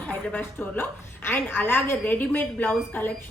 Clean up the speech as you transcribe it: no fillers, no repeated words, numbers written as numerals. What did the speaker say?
హైదరాబాద్ స్టోర్లో. అండ్ అలాగే readymade blouse collection.